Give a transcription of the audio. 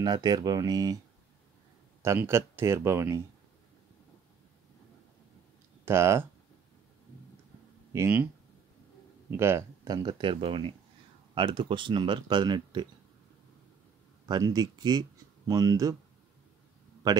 என்ன தேர்பவனி? தங்கத் தேர்பவனி. த இங் க தங்கத்தேர்பவனி. அடுத்து கொஸ்டின் நம்பர் 18. பந்திக்கு முந்து.